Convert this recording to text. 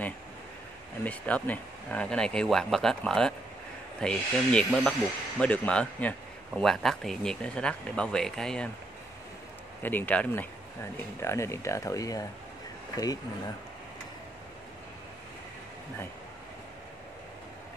Nè, stop nè. Cái này khi quạt bật á, mở á, thì cái nhiệt mới bắt buộc mới được mở nha. Còn quạt tắt thì nhiệt nó sẽ tắt để bảo vệ cái điện trở trong này. Điện trở này, điện trở thổi khí này. Đây.